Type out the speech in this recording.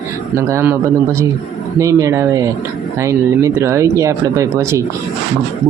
નકર આમાં બધું પછી નહીં મેળાવે. ફાઇનલી મિત્રો, આવી ગયા આપણે ભાઈ પછી.